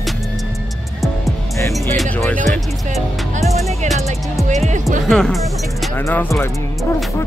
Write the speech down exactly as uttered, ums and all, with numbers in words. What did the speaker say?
And he enjoys it. He said, I don't want to get out, like, dude, waited for like I know, I was like, mm, what the fuck?